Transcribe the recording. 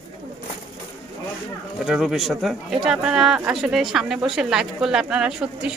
এটা রুবির সাথে। এটা আপনারা আসলে সামনে বসে লাইভ করলে আপনারা সত্যি।